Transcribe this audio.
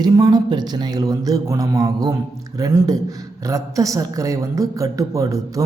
செரிமான பிரச்சனைகள் வந்து குணமாகும். 2, இரத்த சர்க்கரை வந்து கட்டுப்படுத்தும்.